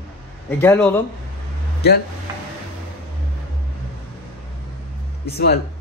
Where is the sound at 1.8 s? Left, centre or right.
Left.